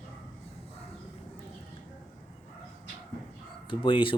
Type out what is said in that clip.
Ito po ay.